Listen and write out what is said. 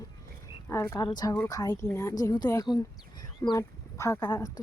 আর কারো ছাগল খায় কি না, যেহেতু এখন মাঠ ফাঁকা তো।